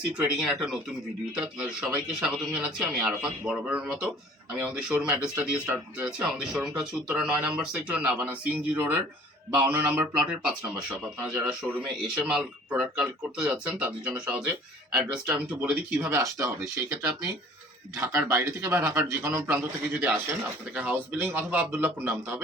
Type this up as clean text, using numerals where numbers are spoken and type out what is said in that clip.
Trading এর একটা নতুন ভিডিওতে আপনাদের সবাইকে স্বাগতম জানাচ্ছি। আমি আরাফাত। বরাবরের মতো আমি আমাদের শোরুম অ্যাড্রেসটা দিয়ে স্টার্ট করতে যাচ্ছি। আমাদের শোরুমটা হচ্ছে উত্তরা 9 নম্বর সেক্টর, নাভানা সিএনজি রোডের 52 নম্বর প্লটের 5 নম্বর শপ। আপনারা যারা শোরুমে এসে মাল প্রোডাক্ট কালেক্ট করতে যাচ্ছেন, তাদের জন্য সহজে অ্যাড্রেসটা আমি একটু বলে দিই কিভাবে আসতে হবে। সেই ক্ষেত্রে আপনি ঢাকার বাইরে থেকে বা ঢাকার যে কোনো প্রান্ত থেকে যদি আসেন, আপনাদেরকে হাউস বিল্ডিং অথবা আবদুল্লাহপুর নামতে হবে।